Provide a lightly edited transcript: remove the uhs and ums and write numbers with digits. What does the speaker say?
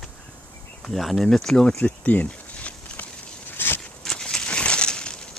يعني مثله مثل التين.